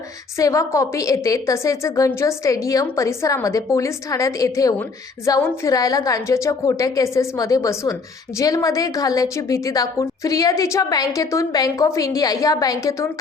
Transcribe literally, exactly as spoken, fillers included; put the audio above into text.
सेवा कॉपी येथे तसेच गंज स्टेडियम परिसरामध्ये पोलीस ठाण्यात येथे येऊन जाऊन फिरायला गांजाच्या खोट्या केसेसमध्ये बसून जेलमध्ये घालण्याची भीती दाखवून फिर्यादीच्या बँकेतून बँक ऑफ इंडिया या बँकेतून.